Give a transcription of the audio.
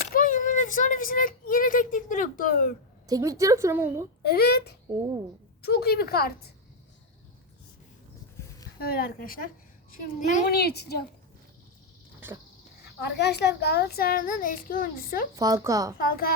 İspanya'nın efsanevisine yeni teknik direktör. Teknik direktör mü oldu? Evet. Oo. Çok iyi bir kart. Öyle arkadaşlar. Şimdi Ben bunu geçeceğim. Arkadaşlar, Galatasaray'ın eski oyuncusu Falcao. Falcao.